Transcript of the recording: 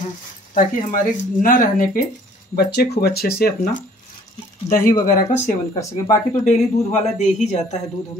ताकि हमारे न रहने पे बच्चे खूब अच्छे से अपना दही वगैरह का सेवन कर सकें। बाकी तो डेली दूध वाला दे ही जाता है दूध।